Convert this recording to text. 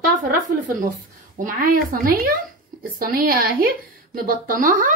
في الرف اللي في النص. ومعايا صينية، الصينية اهي مبطناها.